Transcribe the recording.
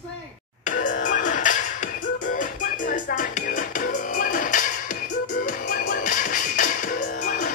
Lasagna.